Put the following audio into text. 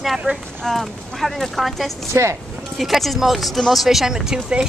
Snapper. We're having a contest to see if he catches the most fish. I'm at 2 fish.